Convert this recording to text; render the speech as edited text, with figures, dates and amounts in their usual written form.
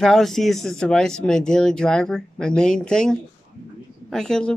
If I was to use this device as my daily driver, my main thing, I could live.